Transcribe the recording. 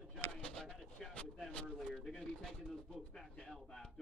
The Giants, I had a chat with them earlier. They're going to be taking those books back to Elbaf.